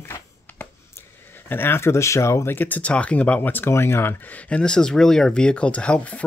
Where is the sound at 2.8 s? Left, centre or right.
Centre; by 4.1 s left.